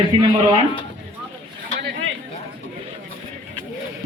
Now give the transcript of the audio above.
Jersey number 1.